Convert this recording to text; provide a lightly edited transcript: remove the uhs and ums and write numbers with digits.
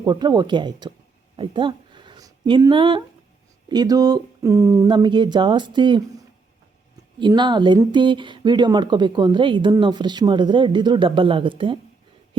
ಕೊಟ್ಟರೆ ಓಕೆ ಆಯಿತು, ಆಯಿತಾ? ಇನ್ನು ಇದು ನಮಗೆ ಜಾಸ್ತಿ ಇನ್ನೂ ಲೆಂತಿ ವೀಡಿಯೋ ಮಾಡ್ಕೋಬೇಕು ಅಂದರೆ ಇದನ್ನು ನಾವು ಫ್ರೆಶ್ ಮಾಡಿದ್ರೆ ಇದು ಡಬ್ಬಲ್ ಆಗುತ್ತೆ.